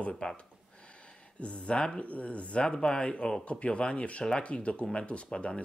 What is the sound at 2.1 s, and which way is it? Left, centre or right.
Speech, left.